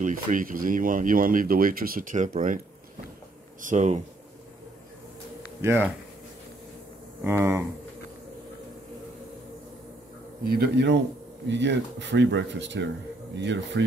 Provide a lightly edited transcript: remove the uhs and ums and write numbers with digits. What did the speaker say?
Free, because then you want to leave the waitress a tip, right? So yeah, you get a free breakfast here. You get a free